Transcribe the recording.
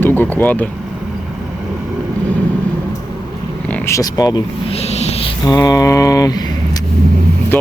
Tu go kładę. No, jeszcze spadł.